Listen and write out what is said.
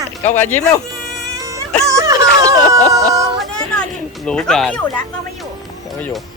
ก็มายิ้มแล้ว แน่นอนจริง รู้กัน ก็ไม่อยู่แล้วก็ไม่อยู่ ไม่อยู่